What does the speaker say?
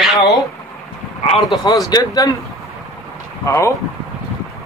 اهو عرض خاص جدا اهو.